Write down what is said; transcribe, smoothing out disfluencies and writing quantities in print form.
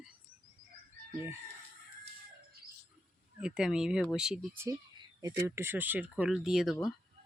এতে আমি এইভাবে বসিয়ে দিচ্ছি। এতে একটু সর্ষের খোল দিয়ে দেবো।